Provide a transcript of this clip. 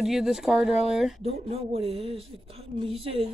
You this card earlier. Don't know what it is. It cut me.